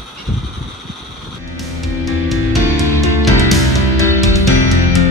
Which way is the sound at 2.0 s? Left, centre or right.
Centre.